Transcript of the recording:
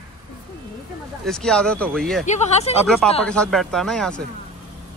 इसकी आदत हो गई है, ये वहां से अपने पापा के साथ बैठता है ना यहाँ से।